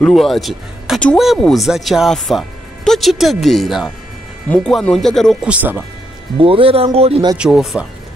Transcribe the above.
Lwaki? Kati weebuuza kyafa tokitegeera. Mukwano, njagala okusaba, bw'obeera ng'olina ky'ofa.